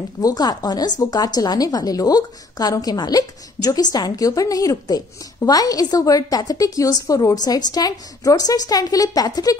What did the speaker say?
वो car honours, वो car चलाने वाले लोग, कारों के मालिक जो कि स्टैंड के ऊपर नहीं रुकते। Why is the word pathetic used for road side stand? Road side stand के लिए पैथेटिक।